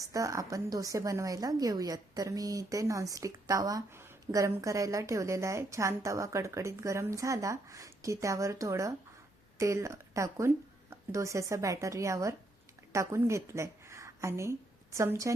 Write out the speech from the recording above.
तर आपण डोसे बनवायला घेऊयात. तर मी इथे नॉनस्टिक तवा गरम करायला ठेवलेला आहे. छान तवा कडकडीत गरम झाला की त्यावर थोडं तेल टाकून डोस्याचं बॅटर यावर टाकून घेतलं आहे आणि चमचा.